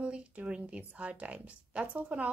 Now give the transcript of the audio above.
During these hard times. That's all for now.